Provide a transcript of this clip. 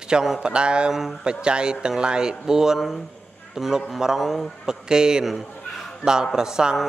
ចុងផ្ដើមបច្ច័យទាំងឡាយ4 ទំនប់ម្រងប្រគេនដល់ព្រះសង្ឃ។